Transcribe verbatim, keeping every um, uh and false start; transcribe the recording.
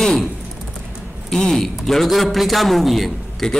Y yo lo quiero explicar muy bien, que quede